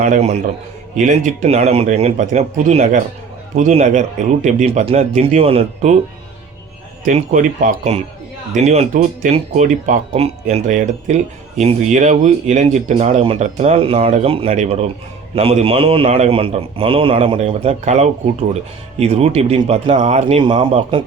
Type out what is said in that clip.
நாடக மன்றம். இளஞ்சிட்டு நாடக மன்றம் எங்கன்னு பார்த்தீங்கன்னா புதுநகர். ரூட் எப்படின்னு பார்த்தீங்கன்னா திண்டிவனம் டு தென்கோடிப்பாக்கம், திண்டிவனம் டு தென்கோடிப்பாக்கம் என்ற இடத்தில் இன்று இரவு இளஞ்சிட்டு நாடக மன்றத்தினால் நாடகம் நடைபெறும். நமது மனோ நாடக மன்றம். மனோ நாடக மன்றம் பார்த்தீங்கன்னா களவு கூட்டுரோடு. இது ரூட் எப்படின்னு பார்த்தீங்கன்னா ஆரணி, மாம்பாக்கம்,